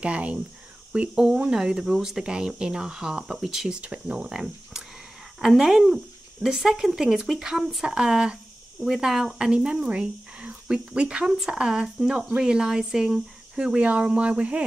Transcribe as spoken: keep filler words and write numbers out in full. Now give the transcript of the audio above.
Game. We all know the rules of the game in our heart, but we choose to ignore them. And then the second thing is we come to earth without any memory. We, we come to earth not realizing who we are and why we're here.